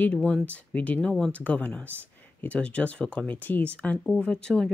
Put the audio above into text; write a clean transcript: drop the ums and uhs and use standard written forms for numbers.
We did not want governors. It was just for committees, and over 200.